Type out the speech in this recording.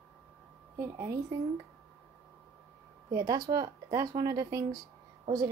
In anything. Yeah, that's one of the things. Was it?